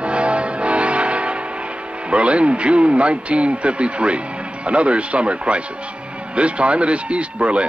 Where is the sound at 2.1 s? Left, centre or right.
Right.